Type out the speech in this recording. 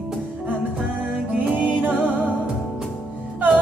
I'm hanging on.